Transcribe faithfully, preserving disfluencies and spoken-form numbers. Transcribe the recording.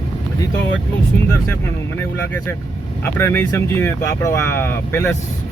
હજી તો એટલું સુંદર છે, પણ મને એવું લાગે છે કે આપણે નહીં સમજીને તો આપણો આ પેલેસ.